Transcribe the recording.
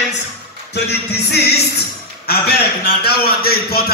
To the deceased, abeg, na that one dey important.